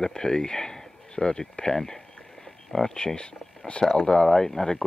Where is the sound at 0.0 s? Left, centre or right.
Left.